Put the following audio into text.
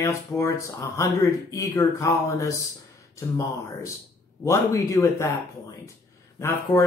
Transports 100 eager colonists to Mars. What do we do at that point? Now, of course,